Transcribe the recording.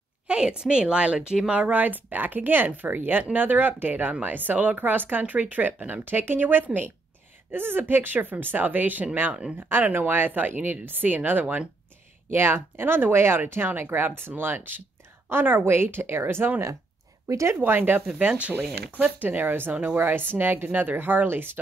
Hey, it's me, Lila Gma Rides, back again for yet another update on my solo cross-country trip, and I'm taking you with me. This is a picture from Salvation Mountain. I don't know why I thought you needed to see another one. Yeah, and on the way out of town, I grabbed some lunch on our way to Arizona. We did wind up eventually in Clifton, Arizona, where I snagged another Harley